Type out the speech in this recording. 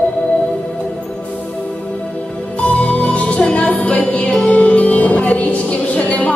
Ще назва є, а річки вже нема.